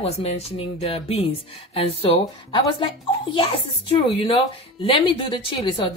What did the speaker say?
Was mentioning the beans, and so I was like, oh yes, it's true, you know, let me do the chili. So.